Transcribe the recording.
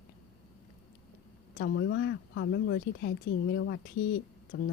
จำไว้ว่าความร่ำรวยที่แท้จริงไม่ได้วัดที่จำนวน